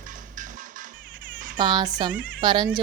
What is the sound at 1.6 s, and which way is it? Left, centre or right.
Speech, centre.